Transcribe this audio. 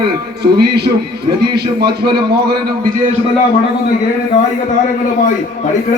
സുവീഷും രതീഷും അജ്മലും മോഹനനും വിജേഷുമെല്ലാം അടങ്ങുന്ന 7 കായിക താരങ്ങളുമായി.